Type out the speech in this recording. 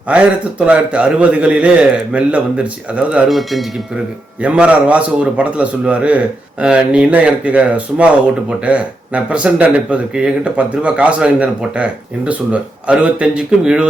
1960களிலே மெல்ல வந்துருச்சு. அதாவது 65க்கு பிறகு MRR Vasu ஒரு படத்துல சொல்லுவாரு, நீ என்ன எனக்கு சும்மாவை ஓட்டு போட்ட, நான் பிரசிடண்டா நிற்பதற்கு என்கிட்ட 10 ரூபாய் காசு வாங்கி தானே போட்டேன் என்று சொல்லுவார். 65க்கும்